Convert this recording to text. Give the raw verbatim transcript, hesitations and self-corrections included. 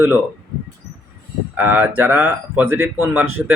হলো, যারা পজিটিভ কোন মানুষের সাথে।